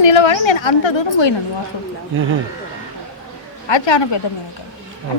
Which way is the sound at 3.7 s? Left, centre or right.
Left.